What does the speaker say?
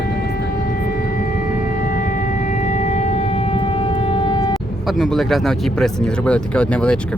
От ми були якраз на отій пристані, зробили таке одне невеличке.